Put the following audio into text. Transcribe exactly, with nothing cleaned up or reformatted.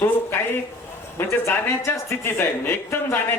तो काही म्हणजे जाण्याच्या स्थितीत आहे, एकदम जाण्याच्या.